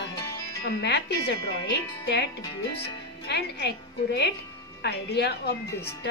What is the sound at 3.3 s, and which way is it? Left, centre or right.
A woman's voice, left.